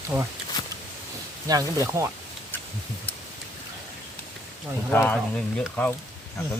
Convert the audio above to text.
โอ้ย ย่างก็บ่ได้ฮอด ผู้ชายเงินเยอะเขาหาก